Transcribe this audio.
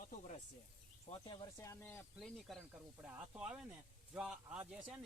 ચોથું વર્ષ છે. ચોથે વર્ષે આને ફ્લીનીકરણ કરવું પડે. હાથો આવે ને, જો આ જે છે ને.